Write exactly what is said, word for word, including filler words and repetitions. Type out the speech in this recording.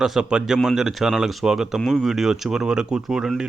రస పద్యమంజరి ఛానల్కి స్వాగతము. వీడియో చివరి వరకు చూడండి.